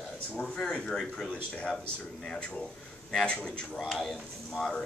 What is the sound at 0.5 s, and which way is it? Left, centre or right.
Speech, centre.